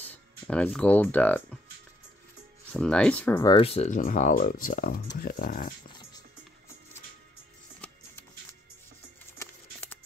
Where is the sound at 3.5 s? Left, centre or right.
Left.